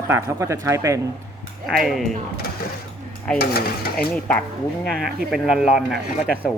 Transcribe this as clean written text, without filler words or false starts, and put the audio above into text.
ตัดเขาก็จะใช้เป็น ไอ้มีดตัดวุ้นนะฮะที่เป็นลอนๆน่ะมันก็จะส